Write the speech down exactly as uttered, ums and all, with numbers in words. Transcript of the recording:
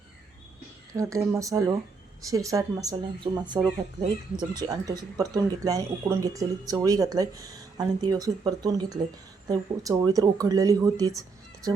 घातले मसालो, शिरसाट मसाल्यांचो मसालो घातलंय तीन चमचे आणि ते व्यवस्थित परतून घेतले आणि उकडून घेतलेली चवळी घातलंय आणि ती व्यवस्थित परतून घेतले. तर चवळी तर उकडलेली होतीच. त्याच्या.